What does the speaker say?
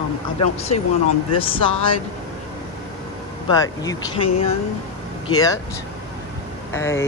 I don't see one on this side, but you can get a